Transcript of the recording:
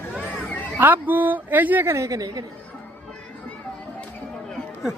আব্বু, এই যে এখানে এখানে এখানে।